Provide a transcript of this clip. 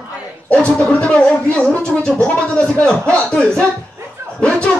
정답. 그렇다면 위에 오른쪽 왼쪽 뭐가 먼저 났을까요? 하나, 둘, 셋. 왼쪽.